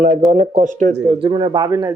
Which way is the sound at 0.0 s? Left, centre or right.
Centre.